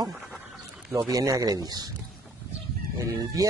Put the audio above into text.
Lo viene a agredir. El viernes.